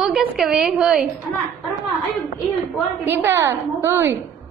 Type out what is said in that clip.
Hugas kami, hoy. Ana, tara nga, ayo, iyo, kuan kay Diba? Hoy.